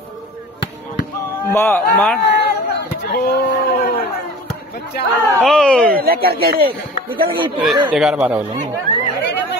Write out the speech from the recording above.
मार। लेकर के निकल गई। 11-12 होलो।